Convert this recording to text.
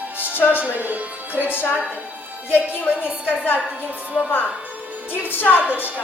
Що ж мені кричати, які мені сказати їм слова? Дівчаточка!